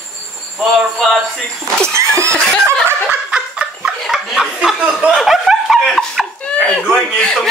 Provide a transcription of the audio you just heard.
4, 5, 6. Gue ngitung.